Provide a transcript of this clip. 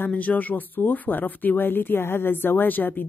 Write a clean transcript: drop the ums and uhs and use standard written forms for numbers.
من جورج وسوف ورفض والدها هذا الزواج.